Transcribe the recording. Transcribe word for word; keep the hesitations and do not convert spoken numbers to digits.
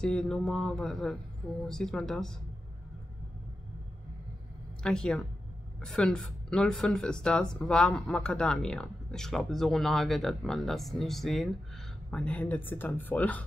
Die Nummer, wo sieht man das? Ah, hier. fünf. null fünf ist das. Warm Macadamia. Ich glaube, so nah wird man das nicht sehen. Meine Hände zittern voll.